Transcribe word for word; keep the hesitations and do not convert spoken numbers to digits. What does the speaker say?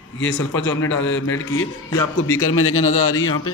ये सल्फ़र जो हमने मेल्ट की है ये आपको बीकर में देखें नज़र आ रही है यहाँ पे।